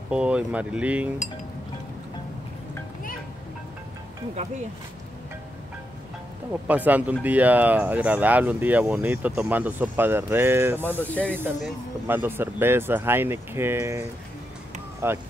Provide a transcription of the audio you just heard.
Y Marilyn. Un café. Estamos pasando un día agradable, un día bonito, tomando sopa de res. Tomando Chevy también. Tomando cerveza, Heineken. Aquí.